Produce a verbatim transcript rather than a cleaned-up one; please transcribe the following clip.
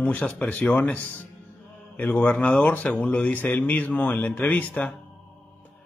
Muchas presiones. El gobernador, según lo dice él mismo en la entrevista,